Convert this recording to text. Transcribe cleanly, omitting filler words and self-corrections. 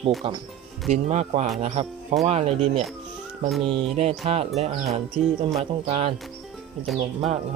ปลูกกับดินมากกว่านะครับ เพราะว่าในดินเนี่ย มันมีแร่ธาตุและอาหารที่ต้นไม้ต้องการเป็นจำนวนมากนะ